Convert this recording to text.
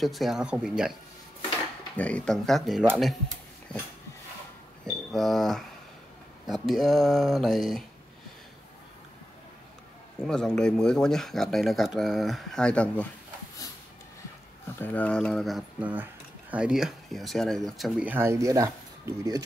Chiếc xe nó không bị nhảy tầng khác, nhảy loạn lên. Và gạt đĩa này cũng là dòng đời mới các bác nhé. Gạt này là gạt hai tầng rồi. Gạt này là gạt hai đĩa. Thì xe này được trang bị hai đĩa đạp, đùi đĩa.